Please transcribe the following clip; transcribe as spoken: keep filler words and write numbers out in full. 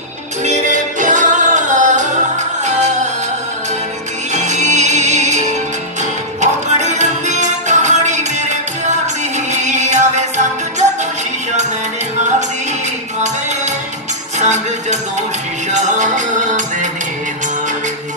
मेरे प्यार दी। ओ बड़ी लंबी है कहानी मेरे प्यार दी, आवे संग जदों शीशा मैंने हार दी, आवे संग जदों शीशा मैंने हार दी।